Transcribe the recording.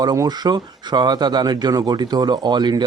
পরামর্শ সহায়তা দানের জন্য গঠিত হলো অল ইন্ডিয়া।